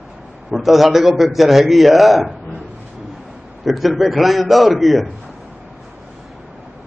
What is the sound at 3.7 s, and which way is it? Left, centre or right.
A man's voice, centre.